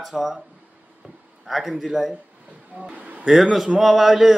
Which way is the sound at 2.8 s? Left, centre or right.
Right.